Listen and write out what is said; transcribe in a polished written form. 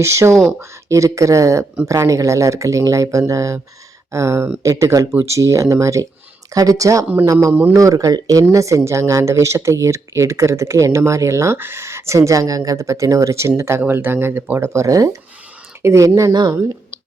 விஷம் இருக்கிற பிராணிகள் எல்லாம் இருக்குது இல்லைங்களா? இப்போ இந்த எட்டுக்கால் பூச்சி அந்த மாதிரி கடித்தா நம்ம முன்னோர்கள் என்ன செஞ்சாங்க, அந்த விஷத்தை எடுக்கிறதுக்கு என்ன மாதிரியெல்லாம் செஞ்சாங்கங்கிறத பற்றின ஒரு சின்ன தகவல் தாங்க இது போட போகிறேன். இது என்னென்னா,